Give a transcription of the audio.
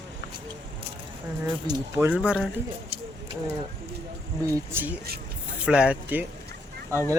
View point പറഞ്ഞാൽ beach, flat അങ്ങനെ.